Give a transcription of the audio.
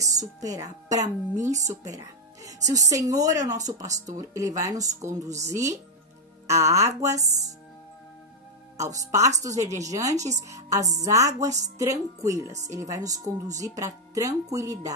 Superar, para mim superar. Se o Senhor é o nosso pastor, Ele vai nos conduzir a águas, aos pastos verdejantes, às águas tranquilas. Ele vai nos conduzir para a tranquilidade.